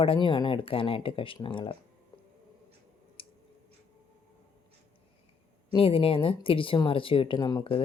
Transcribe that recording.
ഉടഞ്ഞു വേണം എടുക്കാനായിട്ട് കഷ്ണങ്ങൾ. ഇനി ഇതിനെ ഒന്ന് തിരിച്ചും മറിച്ചും ഇട്ട് നമുക്കിത്.